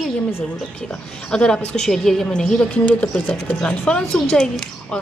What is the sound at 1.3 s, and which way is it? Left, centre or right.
Speech, centre.